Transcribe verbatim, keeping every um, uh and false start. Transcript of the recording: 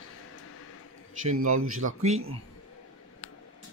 Accendo la luce da qui.